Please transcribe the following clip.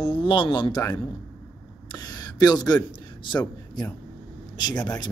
Long, long time. Feels good. So, you know, she got back to me.